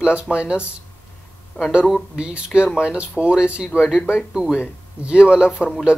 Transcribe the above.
Plus minus under root b square minus 4ac divided by 2a, ये वाला formula.